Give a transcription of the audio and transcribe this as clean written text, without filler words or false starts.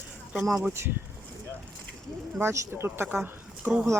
То, мабуть, бачите, тут така кругла.